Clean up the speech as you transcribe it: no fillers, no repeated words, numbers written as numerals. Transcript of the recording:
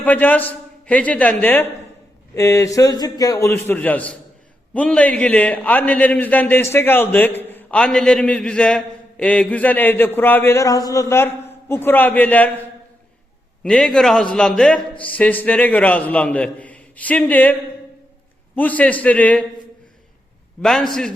Yapacağız. Heceden de sözcük oluşturacağız. Bununla ilgili annelerimizden destek aldık. Annelerimiz bize güzel evde kurabiyeler hazırladılar. Bu kurabiyeler neye göre hazırlandı? Seslere göre hazırlandı. Şimdi bu sesleri ben siz